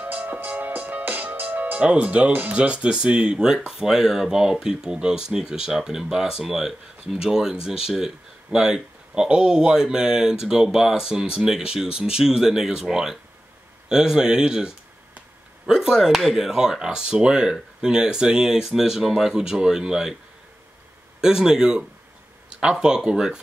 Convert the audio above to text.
That was dope just to see Ric Flair of all people go sneaker shopping and buy some Jordans and shit. Like, an old white man to go buy some nigga shoes, some shoes that niggas want. And this nigga, he just, Ric Flair a nigga at heart, I swear. Nigga said he ain't snitching on Michael Jordan. Like, this nigga, I fuck with Ric